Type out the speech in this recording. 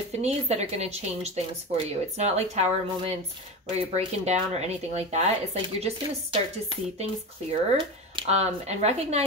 Epiphanies that are going to change things for you. It's not like tower moments where you're breaking down or anything like that. It's like you're just going to start to see things clearer and recognize.